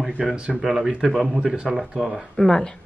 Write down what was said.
Y queden siempre a la vista y podamos utilizarlas todas. Vale.